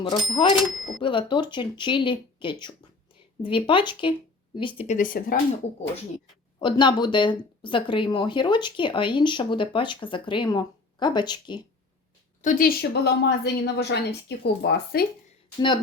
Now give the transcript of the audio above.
Розгарі купила торчин чилі кетчуп. Дві пачки, 250 грамів у кожній. Одна буде закриємо огірочки, а інша буде пачка закриємо кабачки. Тоді ще була в магазині Новожанівські ковбаси. Не.